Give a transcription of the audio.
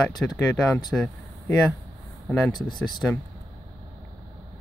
Selected, go down to here and enter the system.